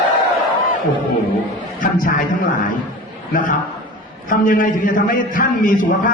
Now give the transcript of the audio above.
โอ้โห ท่านชายทั้งหลายนะครับทำยังไงถึงจะทำให้ท่านมีสุขภาพ